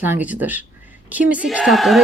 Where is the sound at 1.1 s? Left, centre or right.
Centre.